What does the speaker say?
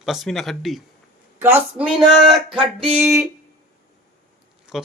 পাশমিনা খাড্ডি। কাশ্মীনা খাড্ডি। কত?